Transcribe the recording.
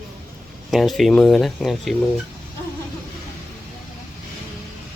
งานฝีมือนะ งานฝีมือ